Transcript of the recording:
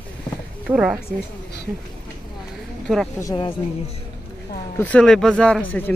Турак есть еще. Турак тоже разный есть. Тут целый базар с этим.